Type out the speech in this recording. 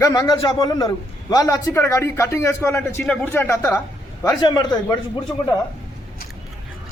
మంగళ షాప్ వాళ్ళు ఉన్నారు. వాళ్ళు వచ్చి ఇక్కడ అడిగి కటింగ్ చేసుకోవాలంటే చిన్న గుడిసె అంటే అత్తరా? వర్షం పడుతుంది, గుడిచుకుంటారా?